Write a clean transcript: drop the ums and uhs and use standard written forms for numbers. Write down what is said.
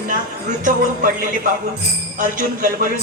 मृत होऊन पडलेले पाहून अर्जुन गलबलून.